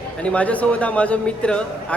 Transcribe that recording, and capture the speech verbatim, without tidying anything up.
आणि माझ्यासोबत हा माझा मित्र.